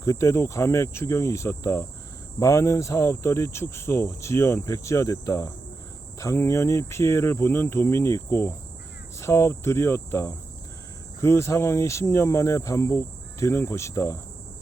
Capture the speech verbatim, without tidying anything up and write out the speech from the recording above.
그때도 감액 추경이 있었다. 많은 사업들이 축소, 지연, 백지화됐다. 당연히 피해를 보는 도민이 있고 사업들이었다. 그 상황이 십 년 만에 반복되는 것이다.